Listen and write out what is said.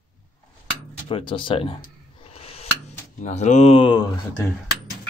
Bớt cho sợi này. Nào rồi, từ.